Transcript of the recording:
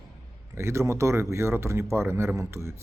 Гідромотори, генераторні пари не ремонтуються.